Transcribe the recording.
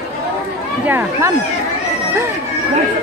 Ya, vamos.